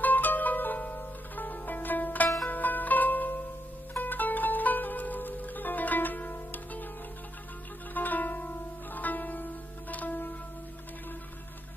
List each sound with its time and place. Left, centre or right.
0.0 s zither: left
3.9 s music: left
7.9 s music: left